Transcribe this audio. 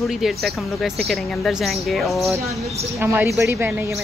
थोड़ी देर तक हम लोग ऐसे करेंगे, अंदर जाएंगे। और हमारी बड़ी बहन है ये।